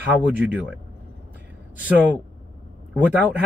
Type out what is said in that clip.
How would you do it? So without